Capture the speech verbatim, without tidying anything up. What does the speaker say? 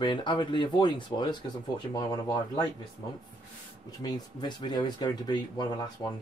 Been avidly avoiding spoilers because unfortunately my one arrived late this month, which means this video is going to be one of the last ones.